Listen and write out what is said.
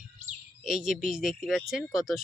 এই যে বীজ দেখতে পাচ্ছেন কত।